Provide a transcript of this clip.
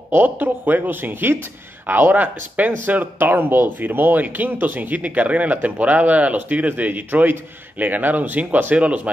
Otro juego sin hit. Ahora Spencer Turnbull firmó el quinto sin hit ni carrera en la temporada. Los Tigres de Detroit le ganaron 5-0 a los